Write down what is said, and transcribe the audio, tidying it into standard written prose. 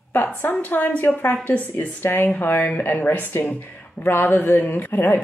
But sometimes your practice is staying home and resting rather than, I don't know,